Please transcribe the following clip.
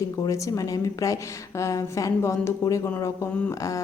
করেছে, মানে আমি প্রায় ফ্যান বন্ধ করে কোনো রকম।